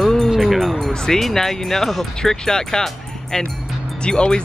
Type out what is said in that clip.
Check it out. See, now you know. Trick shot cop. And do you always